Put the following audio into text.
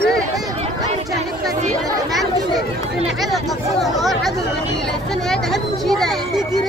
Mujaahidkaasi dhammaantiina dhinacyada qabsada oo cadowga dhiilaysan ee dhaga jiidaya dhiiggii.